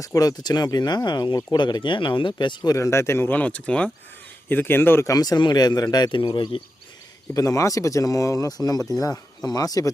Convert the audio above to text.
கூட விற்றுச்சுன்னா அப்படின்னா உங்களுக்கு கூட கிடைக்கும். நான் வந்து பேசிக்கு ஒரு 2500 ரூவான்னு வச்சுக்குவோம். இதுக்கு எந்த ஒரு கமிஷனும் கிடையாது இந்த 2500 ரூவாய்க்கு. இப்போ இந்த மாசி பச்சை நம்ம ஒன்று சொன்னோம் பார்த்தீங்களா, இந்த மாசி பச்சை.